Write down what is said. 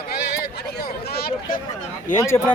ఏం చెప్పినా?